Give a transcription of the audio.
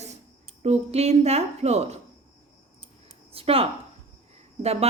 To clean the floor. Stop. The.